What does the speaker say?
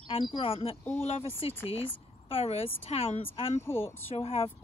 And grant that all other cities, boroughs, towns and ports shall have